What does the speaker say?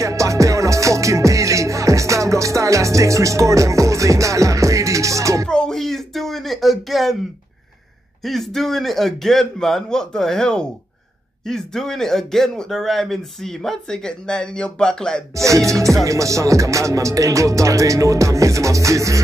Get back there on a fucking daily. X9 block style like sticks, we score them goals late night like Brady. Bro, he's doing it again. He's doing it again, man. What the hell? He's doing it again with the rhyming C. Man say get 9 in your back like Bailey. Swinging my shot like a madman. Ain't got that, they know that I'm using my fist.